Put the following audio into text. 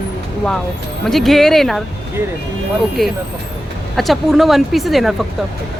Wow, म्हणजे घेर येणार. घेर येणार. ओके. अच्छा, पूर्ण वन पीसच येणार फक्त.